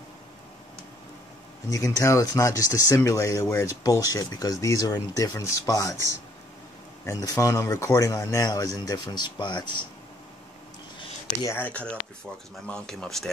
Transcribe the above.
And you can tell it's not just a simulator where it's bullshit because these are in different spots. And the phone I'm recording on now is in different spots. But yeah, I had to cut it off before because my mom came upstairs.